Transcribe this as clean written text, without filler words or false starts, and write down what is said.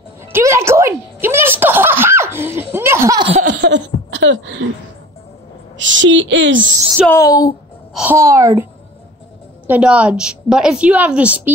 Give me that coin! Give me that coin! No! She is so hard to dodge. But if you have the speed,